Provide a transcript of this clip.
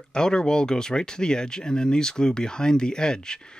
Outer wall goes right to the edge, and then these glue behind the edge.